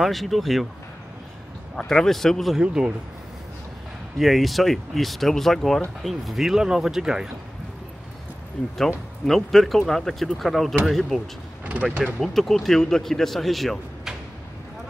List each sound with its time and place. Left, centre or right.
0.0 s speech: centre
1.8 s a man's voice: centre
2.5 s speech: centre
4.2 s speech: centre
8.7 s speech: centre
11.6 s mechanisms: right
12.0 s speech: centre